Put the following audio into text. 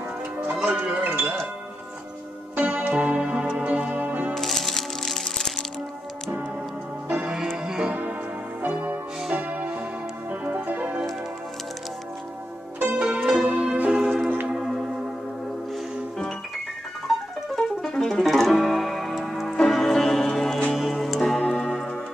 I know you heard that.